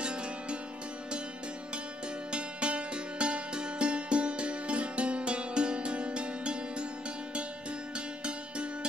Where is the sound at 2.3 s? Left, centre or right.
Right.